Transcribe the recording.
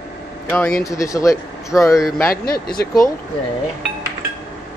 Going into this electromagnet, is it called? Yeah.